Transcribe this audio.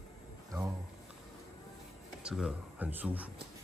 然后这个很舒服。